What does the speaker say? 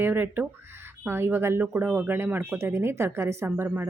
Favourite. ಇವಾಗ ಅಲ್ಲೂ ಕೂಡ ಒಗ್ಗರಣೆ ಮಾಡ್ಕೋತಾ ಇದ್ದೀನಿ, ತರಕಾರಿ ಸಾಂಬಾರು.